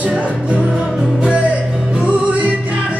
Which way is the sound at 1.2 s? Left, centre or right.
Right.